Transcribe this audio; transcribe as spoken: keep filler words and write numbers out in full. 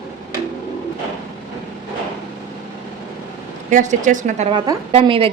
ఇలా స్టిచ్ చేసుకున్న తర్వాత మీ దగ్గర.